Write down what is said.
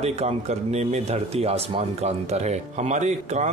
काम करने में धरती आसमान का अंतर है। हमारे काम।